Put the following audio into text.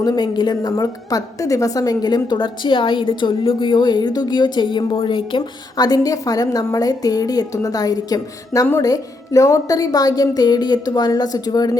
3 നമ്മൾ 10 ദിവസമെങ്കിലും തുടർച്ചയായി ഇത് ചൊല്ലുകയോ എഴുതുകയോ ചെയ്യുമ്പോഴേക്കും അതിന്റെ ഫലം നമ്മളെ തേടിയെത്തുന്നതായിരിക്കും. നമ്മുടെ ലോട്ടറി ഭാഗ്യം തേടിയെത്തുവാനുള്ള സ്വിച്ച് വേർഡിനെ.